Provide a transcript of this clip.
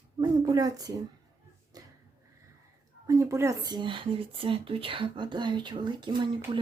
Маніпуляції. Маніпуляції, дивіться, тут випадають великі маніпуляції.